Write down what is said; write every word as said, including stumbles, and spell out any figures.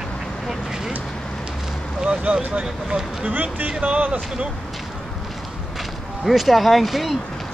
Ja, zeg het maar. Gewoon tegenaan, dat is genoeg. Wie is daar, Henkie?